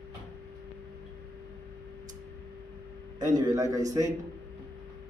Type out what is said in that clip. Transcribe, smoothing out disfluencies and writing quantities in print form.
Anyway, like I said,